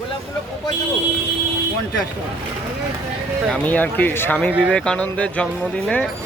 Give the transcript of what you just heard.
50 টাকা। আমি আর কি স্বামী বিবেকানন্দের জন্মদিনে।